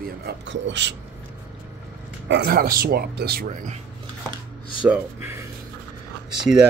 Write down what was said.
Being up close on how to swap this ring. So, see that?